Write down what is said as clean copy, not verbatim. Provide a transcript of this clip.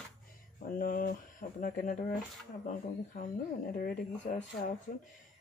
অন্য আপোনাক কেনেদৰে আপোনালোকক দেখাম ন, এনেদৰে দেখিছে, চাওকচোন।